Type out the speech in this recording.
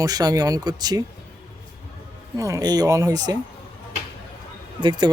সমস্যা, আমি অন করছি। এই অন হয়েছে, দেখতে।